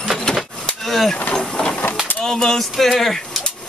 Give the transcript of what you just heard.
Almost there.